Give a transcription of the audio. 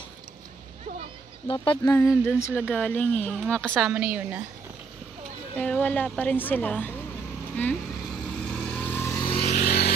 Dapat na nandun sila galing eh. Mga kasama ni Yuna. Pero wala pa rin sila. Hmm?